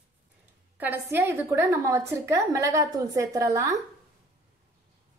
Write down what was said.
கடைசியா இது கூட நம்ம வச்சிருக்க மிளகாத்தூள் சேர்த்துடலாம்.